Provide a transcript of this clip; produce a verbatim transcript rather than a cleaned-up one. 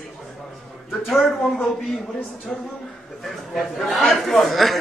The third one will be, what is the third one? The fifth one. The fifth one.